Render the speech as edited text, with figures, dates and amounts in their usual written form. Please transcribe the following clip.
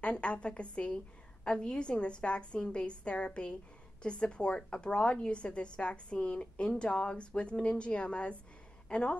And efficacy of using this vaccine-based therapy to support a broad use of this vaccine in dogs with meningiomas and also.